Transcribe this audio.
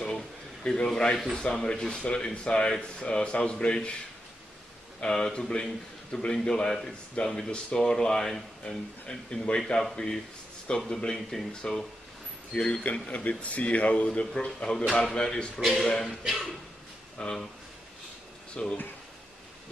So we will write to some register inside Southbridge to blink the LED. It's done with the store line, and in wake up we stop the blinking. So here you can a bit see how the hardware is programmed. So.